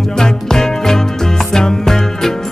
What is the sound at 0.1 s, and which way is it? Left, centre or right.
Music, centre.